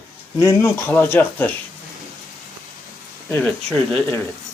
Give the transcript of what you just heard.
Memnun kalacaktır. Evet, şöyle, evet.